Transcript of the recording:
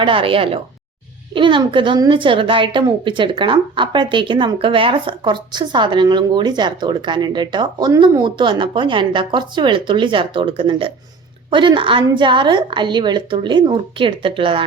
അറിയാലോ. ഇനി നമുക്കിതൊന്ന് ചെറുതായിട്ട് മൂപ്പിച്ചെടുക്കണം. അപ്പോഴത്തേക്കും നമുക്ക് വേറെ കുറച്ച് സാധനങ്ങളും കൂടി ചേർത്ത് കൊടുക്കാനുണ്ട് കേട്ടോ. ഒന്ന് മൂത്ത് വന്നപ്പോൾ ഞാനിതാ കുറച്ച് വെളുത്തുള്ളി ചേർത്ത് കൊടുക്കുന്നുണ്ട്. ഒരു 5-6 അല്ലി വെളുത്തുള്ളി നുറുക്കിയെടുത്തിട്ടുള്ളതാണ്.